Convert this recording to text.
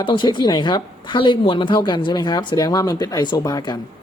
ต้องเช็คที่ไหนครับ ถ้าเลขมวลมันเท่ากันใช่ไหมครับ แสดงว่ามันเป็นไอโซบาร์กัน